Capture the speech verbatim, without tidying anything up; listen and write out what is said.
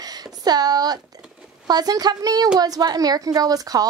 So Pleasant Company was what American Girl was called.